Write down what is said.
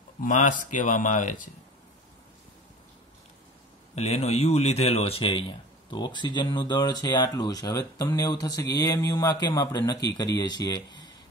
માસ કહેવામાં આવે છે, એટલે એનો યુ લીધેલો છે અહીંયા. તો ઓક્સિજનનું દળ છે આટલું છે. હવે તમને એવું થશે કે એએમયુમાં કેમ આપણે નક્કી કરીએ છીએ?